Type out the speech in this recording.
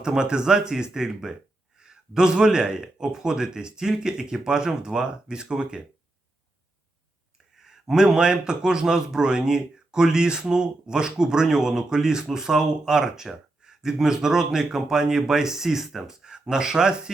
Автоматизації стрільби дозволяє обходитись тільки екіпажем в два військовики. Ми маємо також на озброєнні колісну, важку броньовану колісну САУ Archer від міжнародної компанії BAE Systems на шасі.